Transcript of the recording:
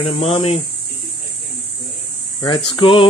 And Mommy, we're at school.